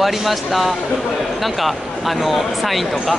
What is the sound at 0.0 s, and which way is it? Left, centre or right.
Speech, centre.